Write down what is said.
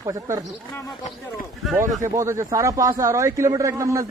75। बहुत अच्छे, बहुत अच्छे, सारा पास आ रहा है, 1 किलोमीटर एकदम।